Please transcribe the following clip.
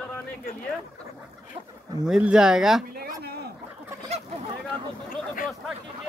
चराने के लिए मिल जाएगा। मिलेगा ना? मिलेगा तो दूसरों को व्यवस्था कीजिए।